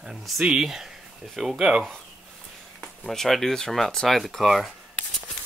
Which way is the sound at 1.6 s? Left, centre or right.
Centre.